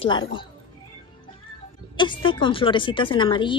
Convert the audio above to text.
Largo. Este con florecitas en amarillo.